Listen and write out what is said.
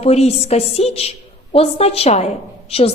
Запорізька Січ означає, що